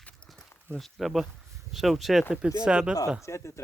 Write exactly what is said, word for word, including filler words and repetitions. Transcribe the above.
Але ж треба ще вчити під себе. Та. Так, вчити.